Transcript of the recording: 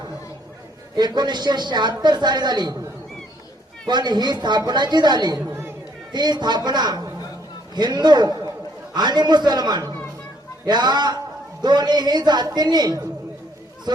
1976 साली झाली. पण ही स्थापना जी झाली ती स्थापना हिंदू आणि मुसलमान या दोन्हीही जातींनी.